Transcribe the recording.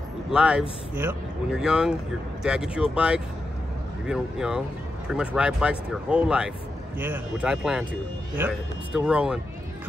Lives. Yep. When you're young, your dad gets you a bike. You're gonna, you know, pretty much ride bikes your whole life. Yeah. Which I plan to. Yep. It's still rolling.